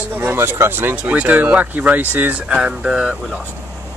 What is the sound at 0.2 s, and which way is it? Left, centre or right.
Speech, right.